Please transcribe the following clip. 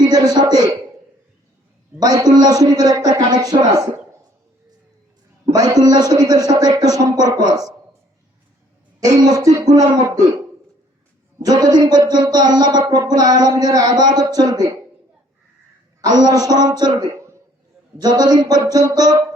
মসজিদের সাথে বাইতুল্লাহ শরীফের একটা কানেকশন আছে, বাইতুল্লাহ শরীফের সাথে একটা সম্পর্ক আছে। এই মসজিদগুলোর মধ্যে যতদিন পর্যন্ত আল্লাহ পাক রব্বুল আলামিনের ইবাদত চলবে, আল্লাহর স্মরণ চলবে, যতদিন পর্যন্ত।